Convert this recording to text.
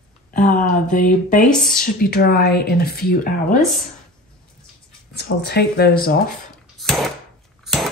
The base should be dry in a few hours, so I'll take those off.